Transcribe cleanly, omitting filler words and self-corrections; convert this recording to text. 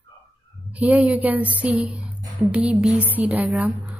Here you can see DBC diagram.